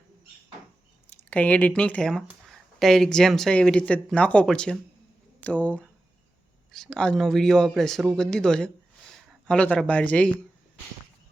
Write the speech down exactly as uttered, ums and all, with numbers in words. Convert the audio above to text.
કંઈ એડિટ નહીં થાય એમાં, ડાયરેક્ટ જેમ છે એવી રીતે જ નાખવો પડશે. તો આજનો વિડીયો આપણે શરૂ કરી દીધો છે. હાલો તારા બહાર જઈ.